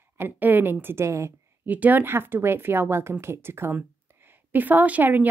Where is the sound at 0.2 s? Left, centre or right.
Right.